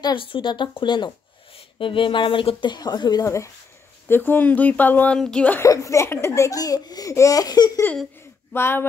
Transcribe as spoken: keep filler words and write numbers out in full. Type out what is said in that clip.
আর সুইটারটা খুলে নাও, এভাবে মারামারি করতে অসুবিধা হবে। দেখুন দুই পালোয়ান কিভাবে প্যান্ট দেখিয়ে মারামারি।